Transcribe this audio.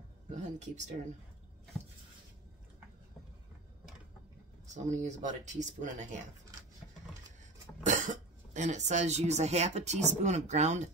Go ahead and keep stirring. So I'm going to use about a teaspoon and a half. And it says use a half a teaspoon of ground